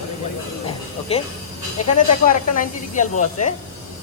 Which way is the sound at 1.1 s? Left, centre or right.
Centre.